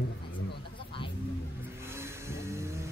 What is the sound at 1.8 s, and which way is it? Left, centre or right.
Vehicle, centre.